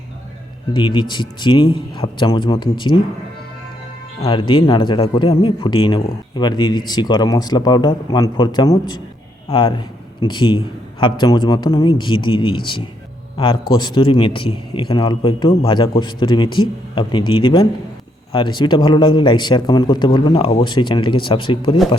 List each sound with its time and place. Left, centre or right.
0.7 s a man's voice: centre
4.2 s a man's voice: left